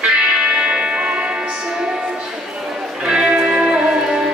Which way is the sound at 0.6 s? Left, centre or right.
Centre.